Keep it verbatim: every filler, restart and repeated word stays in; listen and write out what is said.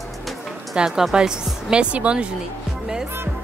D'accord, pas de souci. Merci, bonne journée. Merci.